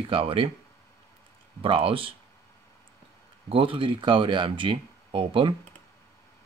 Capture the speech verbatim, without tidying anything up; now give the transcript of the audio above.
Recovery, browse, go to the recovery I M G, open.